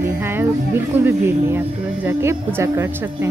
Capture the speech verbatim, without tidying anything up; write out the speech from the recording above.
यहाँ बिल्कुल भी भीड़ नहीं है, आप तुरंत जाके पूजा कर सकते हैं।